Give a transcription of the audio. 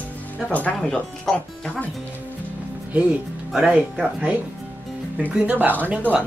Nó vào răng mày rồi, con chó này. Thì ở đây các bạn thấy, mình khuyên các bạn nếu các bạn.